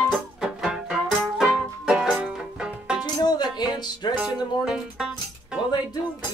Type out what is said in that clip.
Did you know that ants stretch in the morning? Well, they do.